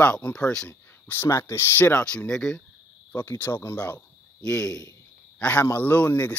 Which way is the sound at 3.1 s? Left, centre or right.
Left.